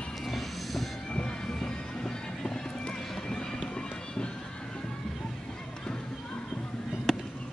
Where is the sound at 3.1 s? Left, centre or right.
Centre.